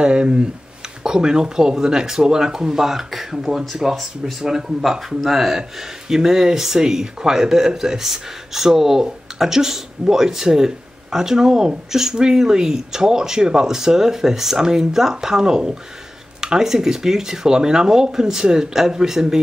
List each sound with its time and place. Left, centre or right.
0.0 s speech: right